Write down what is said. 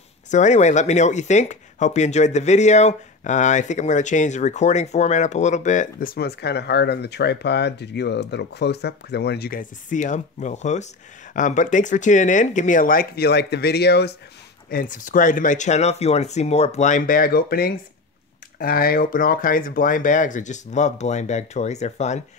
So anyway, let me know what you think. Hope you enjoyed the video. I think I'm going to change the recording format up a little bit. This one's kind of hard on the tripod to do a little close-up because I wanted you guys to see them real close. But thanks for tuning in. Give me a like if you like the videos, and subscribe to my channel if you want to see more blind bag openings. I open all kinds of blind bags. I just love blind bag toys. They're fun.